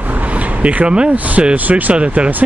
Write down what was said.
Et comment ceux qui sont intéressés